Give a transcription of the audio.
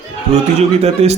প্রতিযোগিতাতে।